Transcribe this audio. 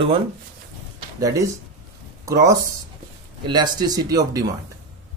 One, that is cross elasticity of demand.